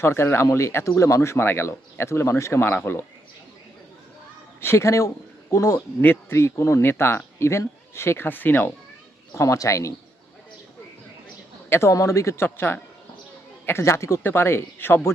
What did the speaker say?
সরকারের আমলে এতগুলো মানুষ মারা গেল, এতগুলো মানুষকে মারা হলো, সেখানেও কোনো নেত্রী, কোনো নেতা, ইভেন শেখ হাসিনাও ক্ষমা চায়নি। এত অমানবিক চর্চা একটা জাতি করতে পারে? সভ্য।